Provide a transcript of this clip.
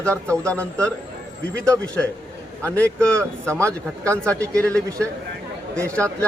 2014 नंतर विविध विषय, अनेक समाज घटकांसाठी केलेले विषय, देशातल्या.